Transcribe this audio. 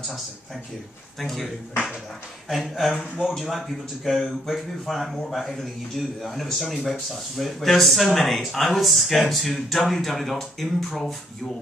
Fantastic. Thank you. I Thank you. really appreciate that. And what would you like people to go? Where can people find out more about everything you do? I know there's so many websites. There are so many. I would go to www.improvyour.